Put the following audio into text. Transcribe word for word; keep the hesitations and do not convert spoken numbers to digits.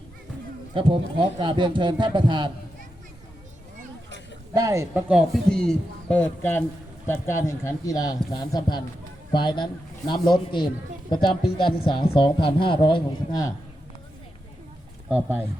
กระผมขอกราบเรียนเชิญท่านประธาน ได้ประกอบพิธีเปิดการจัดการแข่งขันกีฬาสารสัมพันธ์ฝ่ายนั้นน้ำล้นเกม ประจำปีการศึกษา สองพันห้าร้อยหกสิบห้า ต่อไป